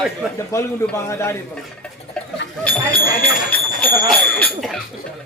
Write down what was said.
இந்த பல்குண்டு பாங்க தாடி இருப்பாங்க.